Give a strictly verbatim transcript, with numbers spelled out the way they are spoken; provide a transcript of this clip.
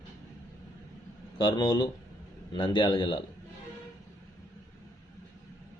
కర్నూలు, నంద్యాల జిల్లాలు.